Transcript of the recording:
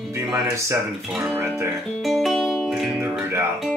B minor 7 form right there, leaving the root out.